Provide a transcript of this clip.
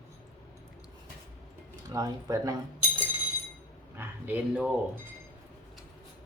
ลองอีกเปิดหนึ่ง อ่ะ เดินดู